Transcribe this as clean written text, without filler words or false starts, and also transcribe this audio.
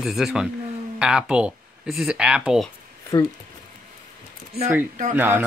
What is this one? No. Apple. This is apple fruit. No, sweet. Don't No.